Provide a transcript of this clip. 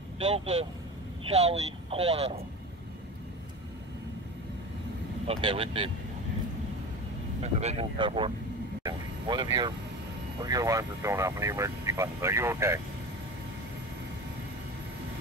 Delta Charlie corner. Okay, received. Division 4. One of your alarms is going off. One of your emergency buttons. Are you okay?